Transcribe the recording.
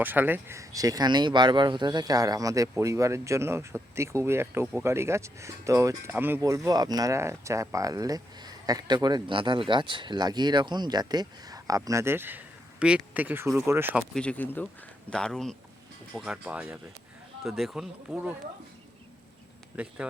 বসালে সেখানেই বারবার হতে থাকে। আর আমাদের পরিবারের জন্য সত্যি খুবই একটা উপকারী গাছ। তো আমি বলবো আপনারা পারলে একটা করে গাঁদাল গাছ লাগিয়ে রাখুন, যাতে আপনাদের পেট থেকে শুরু করে সব কিছু কিন্তু দারুণ উপকার পাওয়া যাবে। তো দেখুন পুরো দেখতে।